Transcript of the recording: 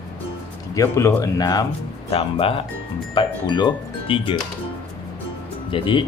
36 tambah 43. Jadi